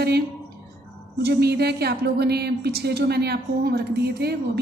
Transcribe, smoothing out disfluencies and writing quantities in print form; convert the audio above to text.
करें। मुझे उम्मीद है कि आप लोगों ने पिछले जो मैंने आपको होमवर्क दिए थे वो भी।